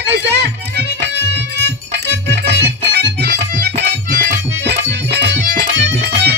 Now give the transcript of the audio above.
कैसे?